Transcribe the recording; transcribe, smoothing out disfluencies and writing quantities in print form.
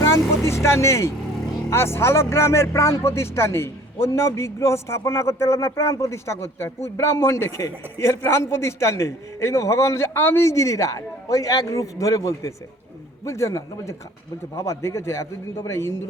প্রাণ প্রতিষ্ঠা নেই, আর শালগ্রামের প্রাণ প্রতিষ্ঠা নেই। অন্য বিগ্রহ স্থাপনা করতে হলে আপনার প্রাণ প্রতিষ্ঠা করতে হয়, ব্রাহ্মণ ডেকে, এর প্রাণ প্রতিষ্ঠা নেই। এই জন্য ভগবান বলছে আমি গিরিরাজ, ওই এক রূপ ধরে বলতেছে, বুঝছেন না? বলছে বাবা দেখেছো এতদিন তোমরা ইন্দ্র।